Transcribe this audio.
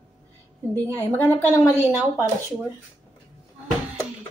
Hindi nga eh. Maghanap ka ng malinaw para sure. Ay.